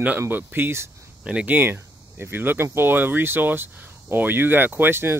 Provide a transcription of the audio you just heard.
Nothing but peace. And again, if you're looking for a resource or you got questions,